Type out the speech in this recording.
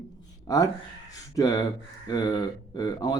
আর আমাদের।